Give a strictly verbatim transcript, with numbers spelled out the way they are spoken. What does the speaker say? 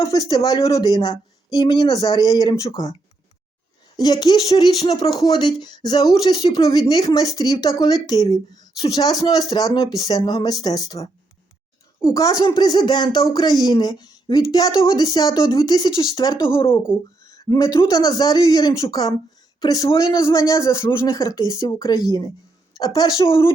Фестивалю «Родина» імені Назарія Яремчука, який щорічно проходить за участю провідних майстрів та колективів сучасного естрадного пісенного мистецтва. Указом Президента України від п'ятого десятого дві тисячі четвертого року Дмитру та Назарію Яремчукам присвоєно звання заслужених артистів України, а першого грудня.